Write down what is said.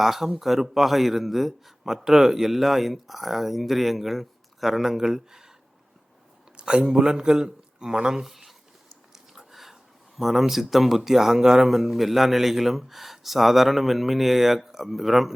அகம் கருப்பாக இருந்து மற்ற எல்லா இந்திரியங்கள், கரணங்கள், ஐம்புலன்கள், மனம், சித்தம், புத்தி, அகங்காரம் என்னும் எல்லா நிலைகளும் சாதாரண வெண்மை.